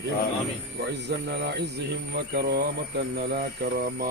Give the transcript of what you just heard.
آمين. وعزا على عزهم وكرامة على كراماتهم.